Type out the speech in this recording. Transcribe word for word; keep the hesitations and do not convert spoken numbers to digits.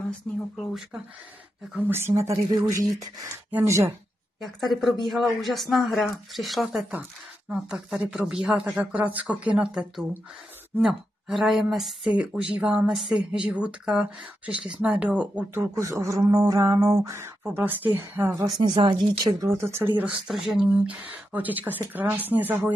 Krásného kloužka, tak ho musíme tady využít. Jenže, jak tady probíhala úžasná hra, přišla teta. No tak tady probíhá tak akorát skoky na tetu. No, hrajeme si, užíváme si životka. Přišli jsme do útulku s ohromnou ránou v oblasti vlastně zádíček, bylo to celý roztržený, holčička se krásně zahojila.